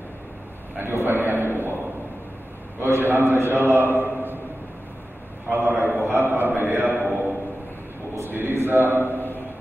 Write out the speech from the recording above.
Na ndio fani yake kubwa. Kwa hiyo Sheikh Hamza, inshallah hadhara iko hapa mbele yako kukusikiliza.